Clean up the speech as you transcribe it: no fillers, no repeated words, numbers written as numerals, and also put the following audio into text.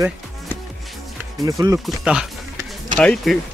ಇನ್ನು ಫುಲ್ಲು ಕುತ್ತ ಆಯ್ತು.